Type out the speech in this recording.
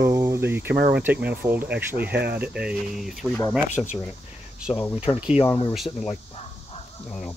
The Camaro intake manifold actually had a 3-bar map sensor in it. So we turned the key on, we were sitting at like, I don't know,